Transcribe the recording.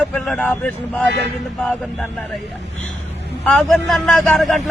పిల్లడు ఆపరేషన్ బాగా జరిగింది, బాగుంది అన్నారయ్యా. బాగుందన్నాక అరగంటలో.